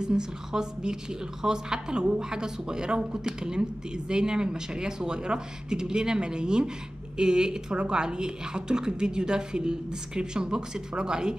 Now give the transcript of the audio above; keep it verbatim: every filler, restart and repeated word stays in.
Business الخاص بيكي الخاص، حتى لو هو حاجة صغيرة. وكنت اتكلمت إزاي نعمل مشاريع صغيرة تجيب لنا ملايين. إيه، اتفرجوا عليه، هحط لكم الفيديو ده في ال description box، اتفرجوا عليه.